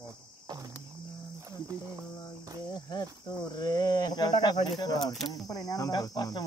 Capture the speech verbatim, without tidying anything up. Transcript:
लगे है तोरे।